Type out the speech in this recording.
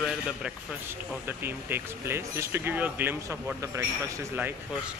Where the breakfast of the team takes place. Just to give you a glimpse of what the breakfast is like, first